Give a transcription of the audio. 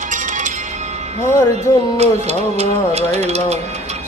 আর জন্য সব হারাইলাম।